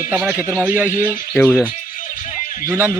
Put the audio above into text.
રત્નાપાના ખેતરમાં આવી જાય છીએ. એવું છે. જૂના.